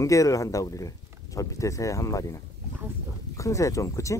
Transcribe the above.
경계를 한다 우리를. 저 밑에 새 한 마리는. 봤어. 큰 새 좀, 그치?